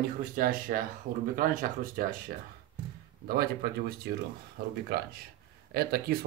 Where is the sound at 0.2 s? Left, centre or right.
Right.